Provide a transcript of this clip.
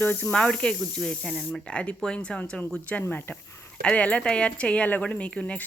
రోజు మామిడికాయ గుజ్జు వేసాను అనమాట. అది పోయిన సంవత్సరం గుజ్జు అనమాట. అది ఎలా తయారు చేయాలో కూడా మీకు నెక్స్ట్.